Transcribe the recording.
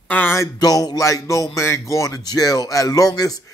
I don't like no man going to jail as long as